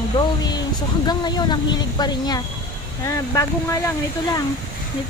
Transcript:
Drawing. So hanggang ngayon, ang hilig pa rin niya. Bago nga lang, nito lang.